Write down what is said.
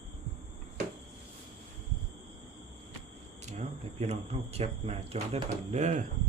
เอาให้พี่น้องเฮาแคปหน้าจอได้บัดเด้อ